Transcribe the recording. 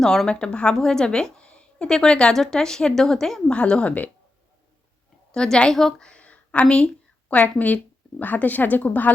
নরম একটা ভাব হয়ে যাবে, এতে করে গাজরটা সেদ্ধ হতে ভালো হবে। তো যাই হোক, আমি কয়েক মিনিট হাতের সাহায্যে খুব ভালো।